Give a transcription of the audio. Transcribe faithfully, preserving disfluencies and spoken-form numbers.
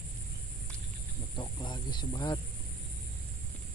Betok lagi sobat.